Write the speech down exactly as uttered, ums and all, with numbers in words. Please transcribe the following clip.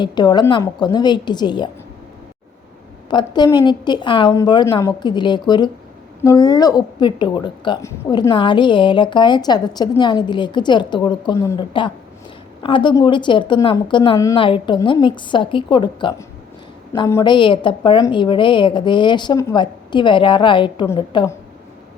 മിനിറ്റോളം നമുക്കൊന്ന് വെയിറ്റ് ചെയ്യാം. പത്ത് മിനിറ്റ് ആവുമ്പോൾ നമുക്കിതിലേക്കൊരു നുള്ളു ഉപ്പിട്ട് കൊടുക്കാം. ഒരു നാല് ഏലക്കായ ചതച്ചത് ഞാനിതിലേക്ക് ചേർത്ത് കൊടുക്കുന്നുണ്ട് കേട്ടോ. അതും കൂടി ചേർത്ത് നമുക്ക് നന്നായിട്ടൊന്ന് മിക്സാക്കി കൊടുക്കാം. നമ്മുടെ ഏത്തപ്പഴം ഇവിടെ ഏകദേശം വറ്റി വരാറായിട്ടുണ്ട് കേട്ടോ.